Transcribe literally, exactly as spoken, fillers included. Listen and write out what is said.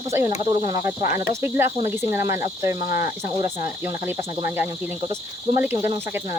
Tapos ayun, nakatulog naman ako kahit paano. Tapos bigla ako nagising na naman after mga isang oras na yung nakalipas na gumaan-gaan yung feeling ko. Tapos bumalik yung ganong sakit na.